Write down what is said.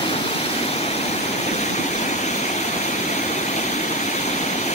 (no speech)